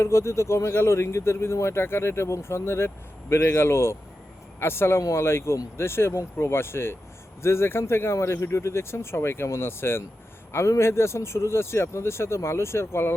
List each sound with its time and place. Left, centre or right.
0.0 s speech: left